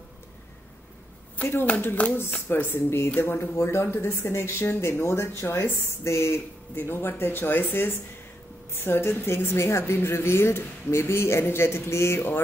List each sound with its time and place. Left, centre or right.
1.4 s speech: left
2.0 s speech: left
2.4 s speech: left